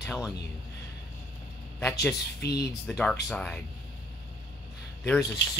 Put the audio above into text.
Telling you, that just feeds the dark side. There is a